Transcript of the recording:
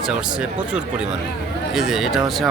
উঠছে প্রচুর পরিমাণে। এই যে এটা হচ্ছে।